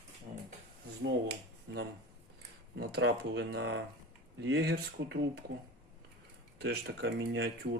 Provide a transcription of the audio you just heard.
От. Знову нам натрапили на єгерську трубку. Теж така мініатюра.